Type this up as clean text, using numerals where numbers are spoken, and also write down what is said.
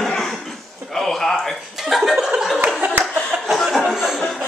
Oh, hi.